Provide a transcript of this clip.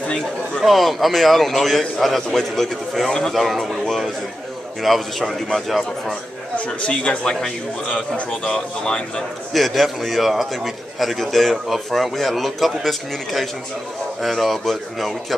Think? I mean, I don't know yet. I'd have to wait to look at the film because I don't know what it was, and I was just trying to do my job up front. For sure. So you guys like how you controlled the line today? Yeah, definitely. I think we had a good day up front. We had a little couple miscommunications, and but we kept.